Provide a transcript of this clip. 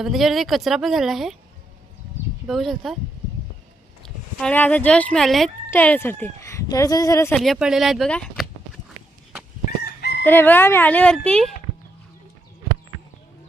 पण त्याच्यावरती कचरा पण झाला आहे, बघू शकता. आणि आता जस्ट मी आले आहेत टेरेसवरती. टेरेसवरती सर्व सलिया पडलेल्या आहेत बघा. तर हे बघा, मी आले वरती.